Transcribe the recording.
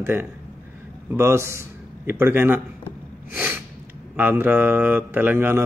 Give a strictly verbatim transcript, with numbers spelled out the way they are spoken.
అంతే బాస్. ఇప్పటికైనా ఆంధ్ర తెలంగాణ.